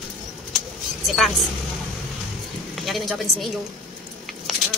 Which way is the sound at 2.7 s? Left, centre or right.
Centre.